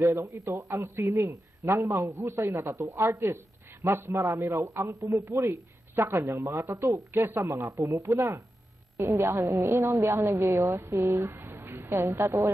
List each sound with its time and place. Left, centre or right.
0.5 s a man's voice: right
6.4 s a man's voice: right
7.8 s a man's voice: right
11.3 s a sound: right